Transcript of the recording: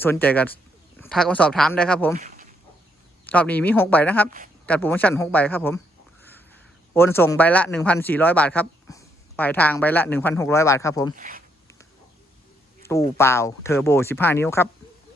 สนใจก็ ทักมาสอบถามได้ครับผม รอบนี้มี6ใบนะครับ จัดโปรโมชั่น6ใบครับผม โอนส่งใบละ 1,400 บาทครับ ปลายทางใบละ 1,600 บาทครับผม ตู้เปล่าเทอร์โบ 15 นิ้วครับ